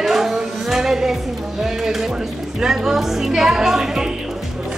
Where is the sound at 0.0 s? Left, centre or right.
Centre.